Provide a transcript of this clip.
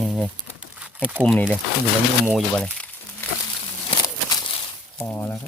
นี่ ในกลุ่มนี่เลย อยู่ว่ามีหมู่อยู่บ่เนี่ย พอแล้วครับ